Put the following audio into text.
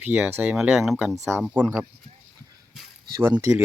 เพี้ยใส่แมลงนำกันสามคนครับ ส่วนที่เหลือ